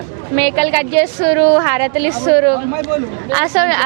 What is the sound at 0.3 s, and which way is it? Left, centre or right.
A woman's voice, centre.